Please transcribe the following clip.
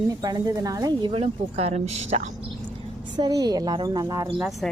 பணிஞ்சதுனால இவளும் பூக்க ஆரம்பிச்சிட்டா. சரி, எல்லாரும் நல்லா இருந்தால் சரி.